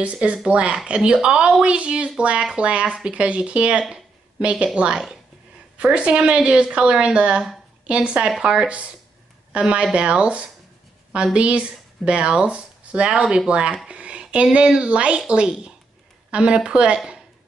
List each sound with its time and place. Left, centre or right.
0.0 s a woman's voice: right
3.9 s a sound: right
4.7 s a woman's voice: right